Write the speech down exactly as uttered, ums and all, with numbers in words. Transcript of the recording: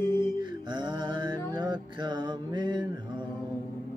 I'm not coming home.